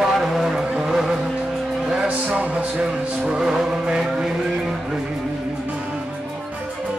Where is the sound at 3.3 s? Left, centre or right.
Centre.